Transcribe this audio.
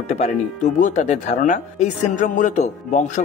করতে পারেনি। তবুও তাদের ধারণা এই সিনড্রোম মূলত বংশ।